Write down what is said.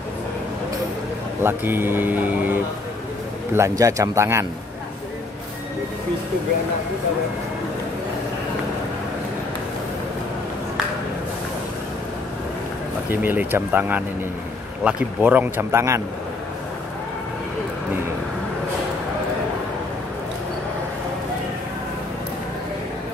Lagi belanja jam tangan. Lagi milih jam tangan ini. Lagi borong jam tangan. Nih.